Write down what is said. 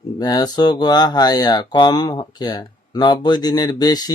সোগোয়া হায়া কম 90 দিনের বেশি।